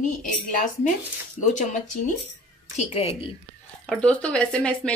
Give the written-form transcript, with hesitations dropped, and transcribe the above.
एक गिलास में 2 चम्मच चीनी ठीक रहेगी। और दोस्तों वैसे मैं इसमें